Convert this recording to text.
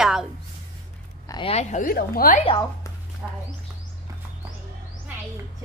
Trời ơi, thử đồ mới đồ. Này.